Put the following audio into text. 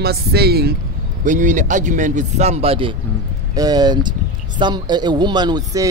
Saying when you're in an argument with somebody and a woman would say.